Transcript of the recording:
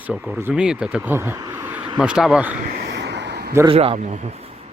Високого, розумієте, такого масштабах державного.